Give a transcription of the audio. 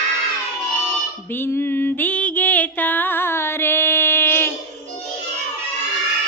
ಬಿಂದಿಗೆ ತಾರೆ.